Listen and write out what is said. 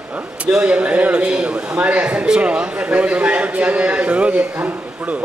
जो हमारे assembly election से पहले कायम किया गया, इसमें हम।